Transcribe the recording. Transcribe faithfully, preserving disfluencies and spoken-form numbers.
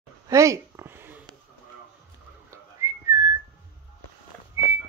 Hey!